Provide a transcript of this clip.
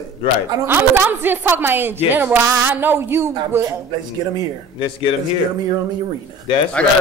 Right. I'm just talking about in general. I know you would. Let's get them here. Let's get them here. Let's get them here on the arena. That's right.